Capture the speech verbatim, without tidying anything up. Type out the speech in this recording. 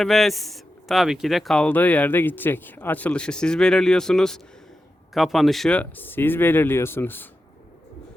Serbest. Tabii ki de kaldığı yerde gidecek. Açılışı siz belirliyorsunuz. Kapanışı siz belirliyorsunuz.